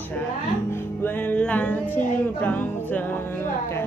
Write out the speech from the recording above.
เวลาที่เราเจอกัน